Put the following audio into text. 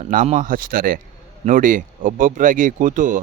ನಾಮ ಹಚ್ತಾರೆ. ನೋಡಿ, ಒಬ್ಬೊಬ್ಬರಾಗಿ ಕೂತು.